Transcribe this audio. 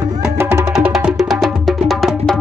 (no speech)